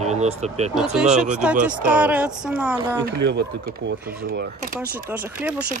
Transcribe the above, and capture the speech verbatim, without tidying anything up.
девяносто пять. Но цена Это еще, вроде бы кстати, старая цена, да. И хлеба ты какого-то взяла. Покажи тоже хлебушек.